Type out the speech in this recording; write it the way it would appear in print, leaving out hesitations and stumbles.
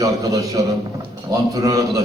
Arkadaşlarım, antrenör arkadaşlarım.